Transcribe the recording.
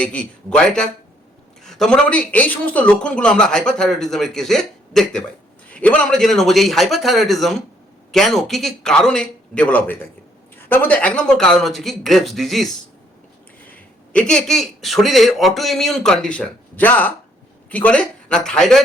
কি গয়টার। তো মোটামুটি এই সমস্ত লক্ষণগুলো আমরা হাইপারথাইরয়েডিজমের কেসে দেখতে পাই। এবার আমরা জেনে নেবো যে এই হাইপারথাইরয়েডিজম কেন, কি কি কারণে ডেভেলপ হয়ে থাকে। তার মধ্যে এক নম্বর কারণ হচ্ছে কি গ্রেভস ডিজিজ। এটি একটি শরীরের auto immune condition, যা কি করে না থাইরয়েড।